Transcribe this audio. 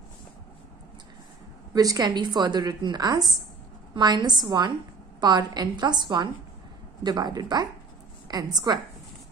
which can be further written as minus 1 power n plus 1 divided by n square.